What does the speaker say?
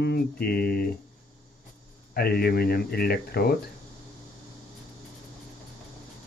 The aluminum electrode.